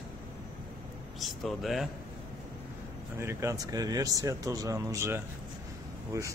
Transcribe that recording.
100D. Американская версия, тоже он уже вышла.